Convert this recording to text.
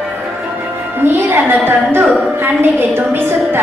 ನೀರನ್ನು ತಂದು ಹಂಡೆಗೆ ತುಂಬಿಸುತ್ತಾರೆ.